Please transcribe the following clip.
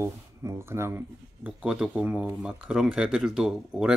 뭐 그냥 묶어두고 뭐 막 그런 개들도 오래.